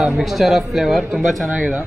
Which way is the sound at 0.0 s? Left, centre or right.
Centre.